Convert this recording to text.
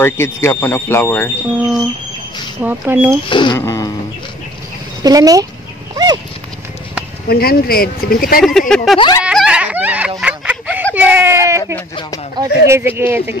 Orchids gyapon og flower. Oh. Gwapa no. Pila ni? 175 na sa imo. Yay! Oh, sige, sige, sige.